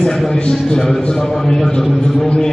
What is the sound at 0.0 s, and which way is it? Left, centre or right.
Speech, centre.